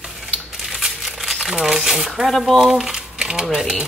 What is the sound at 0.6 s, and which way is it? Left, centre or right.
Crumpling, centre.